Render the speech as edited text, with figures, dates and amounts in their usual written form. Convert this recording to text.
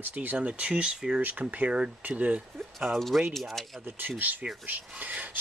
Densities on the two spheres compared to the radii of the two spheres.